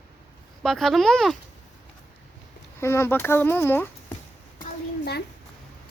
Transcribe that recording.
Bakalım o mu? Hemen bakalım o mu? Alayım ben.